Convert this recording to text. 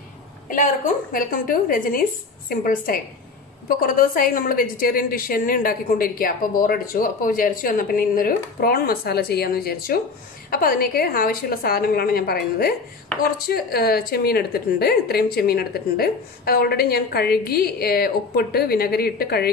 എല്ലാവർക്കും welcome to Rajani's simple style. ഇപ്പോൾ കുറേ ദിവസമായി നമ്മൾ വെജിറ്റേറിയൻ ഡിഷ് തന്നെ ഉണ്ടാക്കിക്കൊണ്ടിരിക്കുക. അപ്പോൾ ബോറടിച്ചു. അപ്പോൾ വിചാരിച്ചു എന്നാൽ പിന്നെ ഇന്നൊരു പ്രോൺ മസാല ചെയ്യാമെന്ന് വിചാരിച്ചു. അപ്പോൾ അതിനേക്ക് ആവശ്യമുള്ള സാധനങ്ങളാണ് ഞാൻ പറയുന്നത്. കുറച്ച് ചെമ്മീൻ എടുത്തിട്ടുണ്ട്, ഇത്രയും ചെമ്മീൻ എടുത്തിട്ടുണ്ട്. അത് ഓൾറെഡി ഞാൻ കഴുകി ഉപ്പിട്ട് വിനഗരി ഇട്ട് കഴുകി.